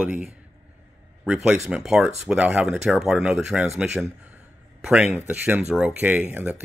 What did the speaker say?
Replacement parts without having to tear apart another transmission, praying that the shims are okay and that